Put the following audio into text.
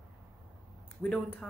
We don't talk.